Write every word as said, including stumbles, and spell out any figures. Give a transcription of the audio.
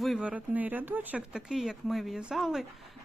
Виворотний рядочок, такий, як ми в'язали.